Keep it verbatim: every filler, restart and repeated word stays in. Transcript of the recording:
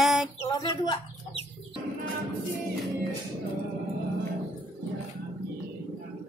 Telurnya dua.